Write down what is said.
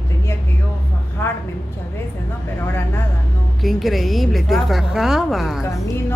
Tenía que yo fajarme muchas veces, ¿no? Pero ahora nada, ¿no? Qué increíble, te fajabas. Camino.